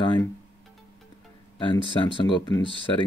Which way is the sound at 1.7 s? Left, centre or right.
Centre.